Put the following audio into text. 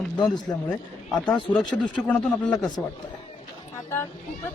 न दिसल्यामुळे आता सुरक्षा दृष्टिकोनातून आपल्याला कसं वाटतंय? आता खूपच.